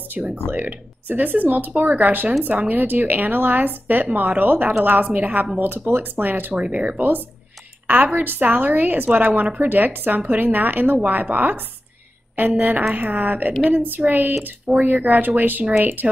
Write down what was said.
To include. So this is multiple regression, so I'm going to do analyze fit model. That allows me to have multiple explanatory variables. Average salary is what I want to predict, so I'm putting that in the Y box. And then I have admittance rate, 4-year graduation rate,